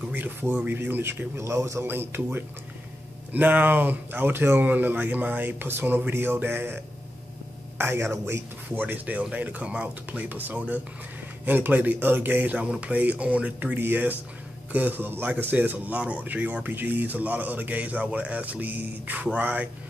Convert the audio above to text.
Read the full review in the description below. It's a link to it. Now, I will tell you, like in my Persona video, that I gotta wait for this damn thing to come out to play Persona and to play the other games I want to play on the 3DS. Because, like I said, it's a lot of JRPGs, a lot of other games I want to actually try.